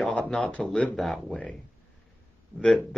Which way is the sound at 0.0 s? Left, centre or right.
Centre.